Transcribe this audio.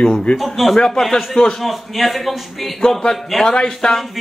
Jung, a maior parte das pessoas não se conhecem como espírito. Ora aí está.